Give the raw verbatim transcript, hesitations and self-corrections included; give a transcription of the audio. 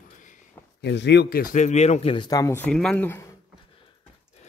El río que ustedes vieron que le estábamos filmando.